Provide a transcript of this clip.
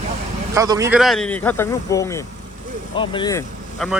เข้าตรงนี้ก็ได้นี่นี่เข้าทางลูกโป่งนี่ อ้อมไปนี่อำนวย